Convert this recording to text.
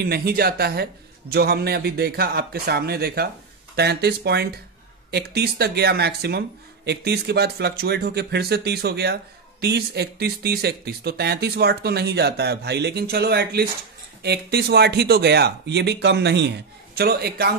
नहीं जाता है, जो हमने अभी देखा, आपके सामने देखा, 33.31 तक गया मैक्सिमम, 31 के बाद फ्लक्चुएट होके फिर से 30 हो गया, 30 31 30 31, तो 33 वाट तो नहीं जाता है भाई, लेकिन चलो एटलीस्ट 31 वाट ही तो गया, ये भी कम नहीं है। चलो एक काम।